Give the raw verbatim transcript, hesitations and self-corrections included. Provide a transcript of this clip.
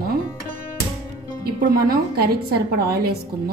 ఇప్పుడు మనం కర్రీకి సరిపడా ఆయిల్ వేసుకుందాం.